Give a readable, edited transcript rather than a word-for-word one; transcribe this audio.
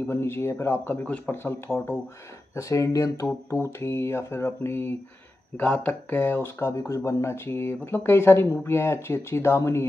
बननी चाहिए। फिर आपका भी कुछ पर्सनल थॉट हो, जैसे इंडियन 2 थी या फिर अपनी घातक है, उसका भी कुछ बनना चाहिए। मतलब कई सारी मूवियाँ हैं अच्छी अच्छी, दामिनी।